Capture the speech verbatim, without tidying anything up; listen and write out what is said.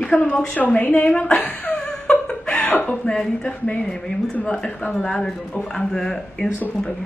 Je kan hem ook zo meenemen. Of nee, niet echt meenemen. Je moet hem wel echt aan de lader doen. Of aan de in de stopcontact.